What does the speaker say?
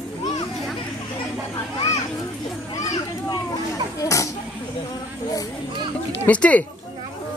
মিষ্টি।